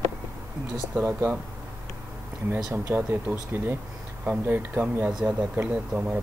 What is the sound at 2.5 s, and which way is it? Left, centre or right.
Speech, right.